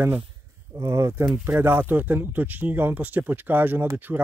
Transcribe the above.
Ten predátor, ten útočník, a on prostě počká, až ona dočurá.